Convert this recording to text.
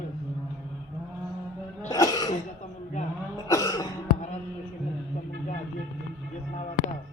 राजाचा मुलगा महाराज प्रसेनजीतचा मुलगा अजित नावाचा.